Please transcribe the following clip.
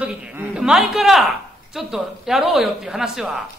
時に、前からちょっとやろうよっていう話は。